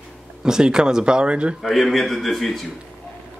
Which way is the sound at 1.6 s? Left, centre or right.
Centre.